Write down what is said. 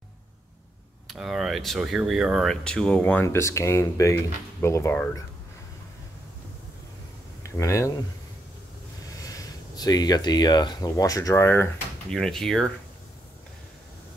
All right, so here we are at 201 Biscayne Bay Boulevard. Coming in. So you got the little washer dryer unit here.